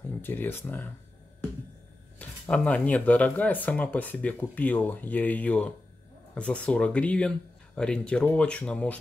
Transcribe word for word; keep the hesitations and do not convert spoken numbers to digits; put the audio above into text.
Интересная. Она недорогая сама по себе. Купил я ее за сорок гривен. Ориентировочно можно.